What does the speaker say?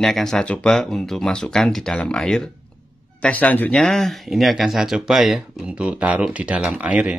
Ini akan saya coba untuk masukkan di dalam air. Tes selanjutnya ini akan saya coba ya untuk taruh di dalam air ya.